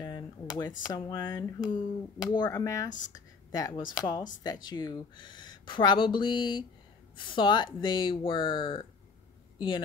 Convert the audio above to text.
With someone who wore a mask that was false, that you probably thought they were,